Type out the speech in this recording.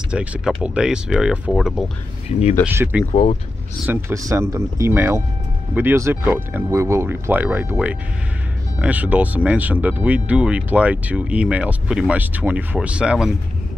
Takes a couple days, very affordable. If you need a shipping quote, simply send an email with your zip code and we will reply right away. I should also mention that we do reply to emails pretty much 24/7.